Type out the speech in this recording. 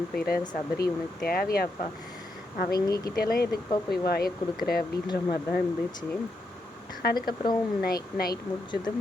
போயிறாரு. சபரி உனக்கு தேவையாப்பா, அவங்க கிட்டலாம் எதுக்குப்பா போய் வாயை கொடுக்குற அப்படின்ற மாதிரி தான் இருந்துச்சு. அதுக்கப்புறம் நைட் முடிஞ்சதும்.